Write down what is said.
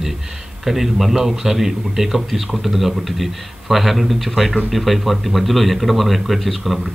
కానీ ఇది మళ్ళీ ఒకసారి ఒక టేకప్ తీసుకుంటుంది కాబట్టి ఇది 500 నుంచి 520, 540 మధ్యలో ఎక్కడ మనం ఎక్వైర్ చేసుకున్నప్పుడు.